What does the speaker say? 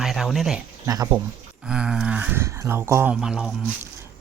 เราเนี่ยแหละนะครับผม เราก็มาลอง